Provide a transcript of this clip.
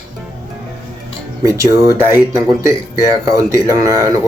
Medyo diet ng konti, kaya kaunti lang na ano.